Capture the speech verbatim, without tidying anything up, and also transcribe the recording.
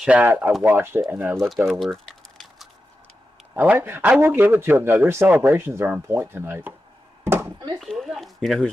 Chat. I watched it and I looked over. I like. I will give it to them though. Their celebrations are on point tonight. I missed it. What was that one? You know who's